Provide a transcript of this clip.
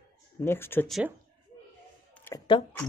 Next হচ্ছে একটা।